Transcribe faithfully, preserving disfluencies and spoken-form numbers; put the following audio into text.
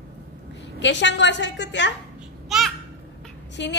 Keisha nggak usah ikut ya. Sini.